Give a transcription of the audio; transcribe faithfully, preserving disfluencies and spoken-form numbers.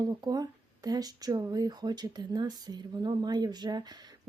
Молоко, те, що ви хочете на сир, воно має вже